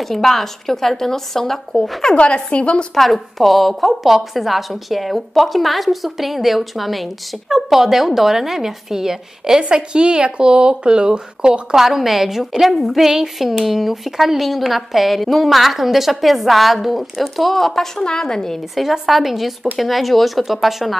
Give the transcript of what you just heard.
Aqui embaixo, porque eu quero ter noção da cor. Agora sim, vamos para o pó. Qual pó que vocês acham que é? O pó que mais me surpreendeu ultimamente. É o pó da Eudora, né, minha filha? Esse aqui é cor claro médio. Ele é bem fininho, fica lindo na pele, não marca, não deixa pesado. Eu tô apaixonada nele. Vocês já sabem disso, porque não é de hoje que eu tô apaixonada.